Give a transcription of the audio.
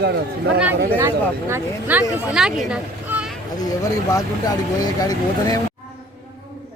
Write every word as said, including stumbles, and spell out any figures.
నాకు నాకు నాకు నాకు. అది ఎవరికి బాగుంటే ఆడికి పోయే కాడికి పోతూనే.